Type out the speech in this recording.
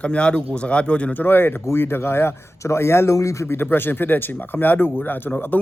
ခင်ဗျားတို့ကိုစကားပြောချင်တော့ကျွန်တော်ရဲ့တကူကြီးတကာရကျွန်တော်အရန် lonely ဖြစ်ပြီး depression ဖြစ်တဲ့အချိန်မှာခင်ဗျားတို့ကိုဒါကျွန်တော်အသုံး